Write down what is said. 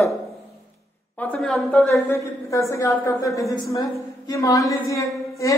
पथ में अंतर देखते हैं कि कैसे ज्ञात करते हैं फिजिक्स में, कि मान लीजिए।